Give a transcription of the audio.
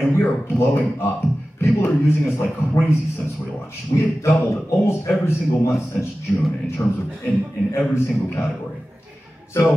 And we are blowing up. People are using us like crazy since we launched. We have doubled almost every single month since June in terms of in every single category. So.